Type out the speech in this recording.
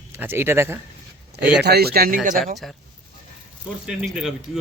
আচ্ছা, এইটা দেখা। এই একটা থালি standing টা দেখাও। ছাড়, ছাড়। তোর স্ট্যান্ডিং দেখাবি তুই।